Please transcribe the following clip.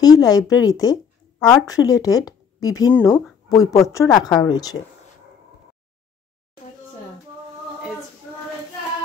এই লাইব্রেরিতে art related বিভিন্ন বইপত্র রাখা রয়েছে।